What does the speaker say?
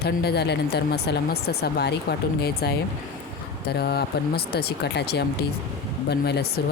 थंड झाल्यानंतर मसाला मस्त असा बारीक वाटून घ्यायचा आहे. तर आपण मस्त अशी कटाची आमटी बनवायला सुरुवात.